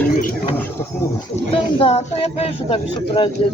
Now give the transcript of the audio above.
Да, то я понимаю, что так, что брать.